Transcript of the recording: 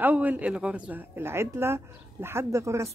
أول الغرزة العدلة لحد غرز.